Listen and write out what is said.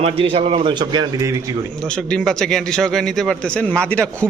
আমার জিনিস আল্লাহর রহমতে আমি সব গ্যারান্টি দিয়ে বিক্রি করি। দর্শক, ডিম বাচ্চা গ্যারান্টি সহকারে নিতে পারতেছেন। মাদিটা খুব।